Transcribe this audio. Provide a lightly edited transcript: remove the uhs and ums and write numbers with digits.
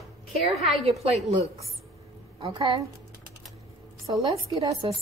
Care how your plate looks, okay? So let's get us a